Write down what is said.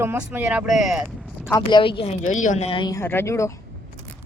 મસ્ત મજાના આપણે થાંભલે આવી ગયા, જોઈ લ્યો ને. અહીં રજુડો.